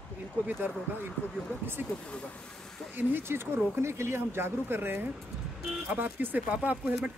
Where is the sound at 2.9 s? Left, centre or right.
Right.